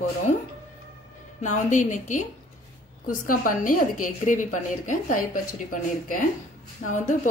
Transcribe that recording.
போகிறோம். நான் வந்து இன்னைக்கு குஸ்கா பண்ணி அதுக்கு எக் கிரேவி பண்ணியிருக்கேன், தயிர் பச்சடி பண்ணியிருக்கேன். நான் வந்து இப்போ